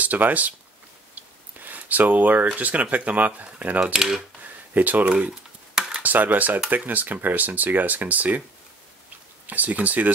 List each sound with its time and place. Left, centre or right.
0.0 s speech: right
1.1 s a sound: right
2.5 s speech: right
3.9 s speech: centre
4.4 s a sound: right
5.8 s computer keyboard: centre
6.0 s speech: right
9.5 s speech: right